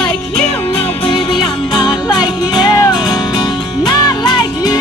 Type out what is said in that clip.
Like you, no, baby, I'm not like you. Not like you.